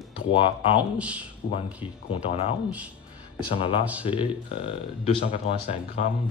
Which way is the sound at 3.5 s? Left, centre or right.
Left.